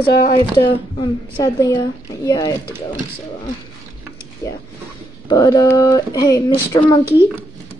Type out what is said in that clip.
I have to, sadly, yeah, I have to go, so, yeah. But, hey, Mr. Monkey.